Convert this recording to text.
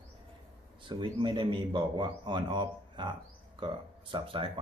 สวิตช์ไม่ได้มีบอกว่า on off ก็สับซ้ายขวา